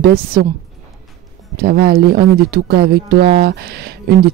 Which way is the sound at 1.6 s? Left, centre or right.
Right.